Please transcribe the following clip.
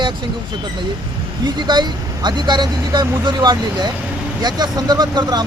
Action घेऊ शकत नाही. ही जी काही अधिकाऱ्यांची जी काही मुजोरी वाढलेली आहे, याच्या संदर्भात खरं तर.